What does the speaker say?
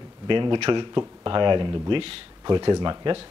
Benim bu çocukluk hayalimdi bu iş. Protez makyaj.